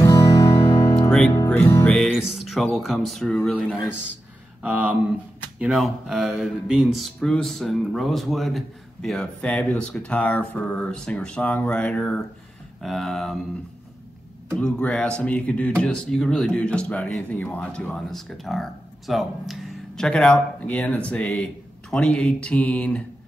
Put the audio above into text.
Great, great bass. The treble comes through really nice. You know, being spruce and rosewood, be a fabulous guitar for singer-songwriter, bluegrass. I mean, you could really do just about anything you want to on this guitar. So check it out. Again, it's a 2018